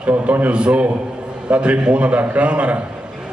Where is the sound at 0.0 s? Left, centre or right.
Right.